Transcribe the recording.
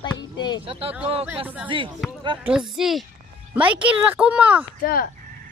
Shout out ko Class Z. Rosie. Michael Rakuma.